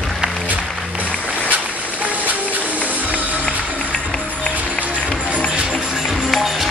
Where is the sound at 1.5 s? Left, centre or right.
Right.